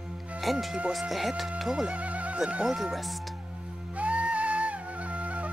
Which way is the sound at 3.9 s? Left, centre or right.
Right.